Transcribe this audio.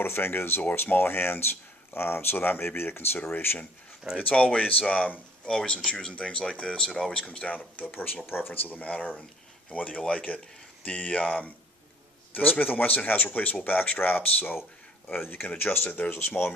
Fingers or smaller hands, so that may be a consideration. Right. It's always in choosing things like this, it always comes down to the personal preference of the matter and whether you like it. The Smith & Wesson has replaceable back straps, so you can adjust it. There's a small